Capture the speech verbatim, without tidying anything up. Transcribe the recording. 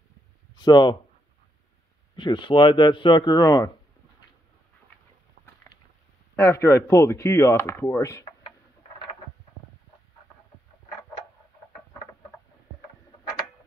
So, I'm just gonna slide that sucker on. After I pull the key off, of course.